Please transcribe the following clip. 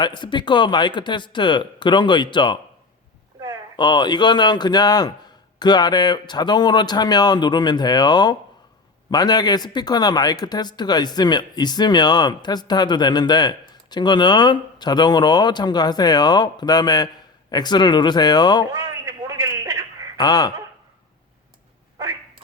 스피커 마이크 테스트 그런 거 있죠? 네. 이거는 그냥 그 아래 자동으로 참여 누르면 돼요. 만약에 스피커나 마이크 테스트가 있으면 테스트 해도 되는데 친구는 자동으로 참가하세요. 그 다음에 X를 누르세요. 뭐라는지 모르겠는데요. 아,